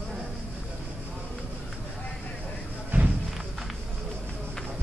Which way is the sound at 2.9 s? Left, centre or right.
Right.